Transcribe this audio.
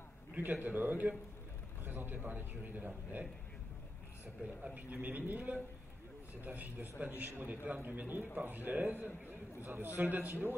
Du catalogue, présenté par l'écurie de l'Herminet, qui s'appelle Happy du Ménil. C'est un fils de Spanish Moon et Perle du Ménil par Villez, le cousin de Soldatino.